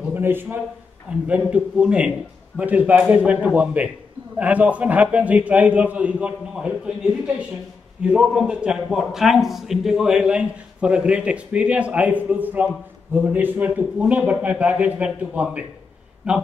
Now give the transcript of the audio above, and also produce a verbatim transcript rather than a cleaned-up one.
Bhubaneswar and went to Pune, but his baggage went to Bombay. As often happens, he tried also, he got no help. So in irritation, he wrote on the chatbot, "Thanks Indigo Airlines for a great experience. I flew from Bhubaneswar to Pune, but my baggage went to Bombay." Now,